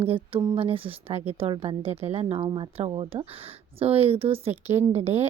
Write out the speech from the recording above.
ತುಂಬಾ ಸುಸ್ತಾಗಿತ್ತು, ಅವಳು ಬಂದಿರಲಿಲ್ಲ, ನಾವು ಮಾತ್ರ ಹೋದೋ. ಸೊ ಇದು ಸೆಕೆಂಡ್ ಡೇ.